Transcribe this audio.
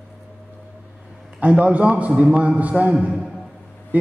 And I was answered in my understanding.